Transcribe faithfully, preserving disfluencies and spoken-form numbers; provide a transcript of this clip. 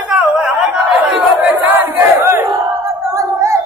को पहचान के।